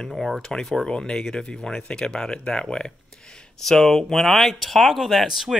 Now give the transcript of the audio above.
or 24 volt negative if you want to think about it that way. So when I toggle that switch,